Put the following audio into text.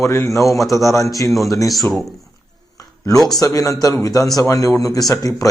वरील नवमतदारांची नोंदणी सुरू. लोकसभेनंतर विधानसभा निवडणुकीसाठी.